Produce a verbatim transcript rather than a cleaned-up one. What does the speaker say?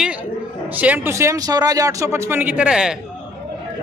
Same to same Swaraj आठ सौ पचपन की तरह है।